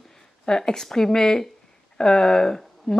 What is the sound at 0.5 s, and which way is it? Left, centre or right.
Speech, centre.